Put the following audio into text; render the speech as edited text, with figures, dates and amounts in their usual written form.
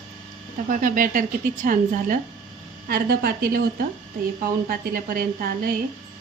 आता बघा बॅटर किती छान झालं. अर्ध पातेलं होतं तर हे पाऊण पातेल्यापर्यंत आलं आहे.